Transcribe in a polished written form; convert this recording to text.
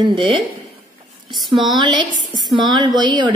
Small x small y.